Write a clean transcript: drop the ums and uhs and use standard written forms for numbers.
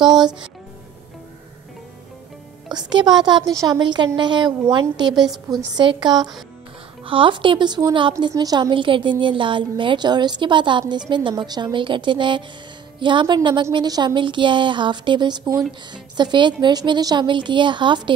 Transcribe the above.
Sauce. उसके बाद आपने शामिल करना है 1 टेबलस्पून सिरका, half table spoon आपने इसमें शामिल कर देनी है लाल मिर्च और उसके बाद आपने इसमें नमक शामिल कर देना है। यहाँ पर नमक मैंने शामिल किया है half table spoon, सफ़ेद मिर्च मैंने शामिल किया है हाफ।